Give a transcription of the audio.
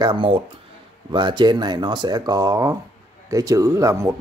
K1 và trên này nó sẽ có cái chữ là.